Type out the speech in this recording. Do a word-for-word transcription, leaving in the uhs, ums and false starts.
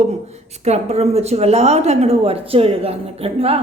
സ്ക്രബ്ബറും വെച്ച് വല്ലാതെ അങ്ങോട്ട് ഉരച്ച് കഴുകാൻ നിൽക്കണ്ട.